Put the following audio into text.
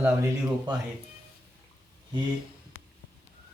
लावलेली रोपं आहेत ही.